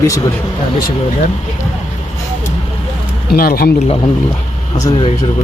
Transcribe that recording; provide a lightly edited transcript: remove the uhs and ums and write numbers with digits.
বেশি করে। হ্যাঁ, বেশি করে দেন। না, আলহামদুলিল্লাহ, আলহামদুলিল্লাহ। হাসানি ভাই শুরু।